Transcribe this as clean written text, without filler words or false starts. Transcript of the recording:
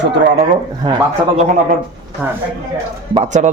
17-18। হ্যাঁ। বাচ্চাটা যখন আপনার হ্যাঁ। বাচ্চাটা।